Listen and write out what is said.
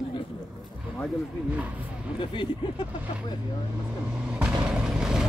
Hai de los. Unde fii?